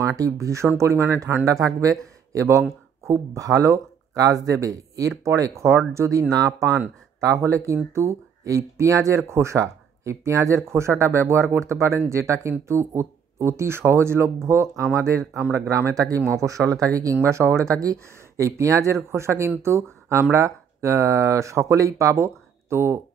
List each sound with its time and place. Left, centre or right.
0.0 s speech: right
1.4 s speech: right
3.1 s speech: right
6.3 s speech: right
7.2 s speech: right
15.7 s speech: right
16.8 s speech: right
17.2 s speech: right